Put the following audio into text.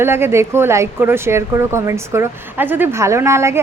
লাগে দেখো, লাইক করো, শেয়ার করো, কমেন্টস করো, আর যদি ভালো না লাগে।